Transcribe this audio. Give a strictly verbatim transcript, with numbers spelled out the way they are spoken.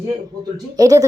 এটা তো।